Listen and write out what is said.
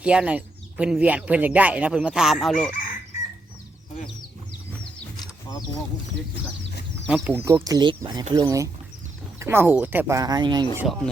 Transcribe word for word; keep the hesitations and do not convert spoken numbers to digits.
เขียวน่ะเพิ่นเวียดเพิ่นอยากได้นะเพิ่นมาถามเอาโลด อ๋อปลูกว่ากุ๊กเก๊ก มาปลูกกกขี้เล็กบัดนี้พะลุงเอ้ย คือมาโหแทบปลายังไงอีกสอบหนึ่ง.